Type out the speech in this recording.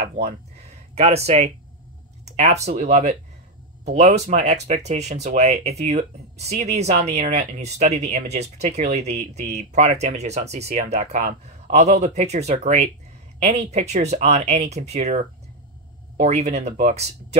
One. Gotta say, absolutely love it. Blows my expectations away. If you see these on the internet and you study the images, particularly the product images on CCM.com, although the pictures are great, any pictures on any computer or even in the books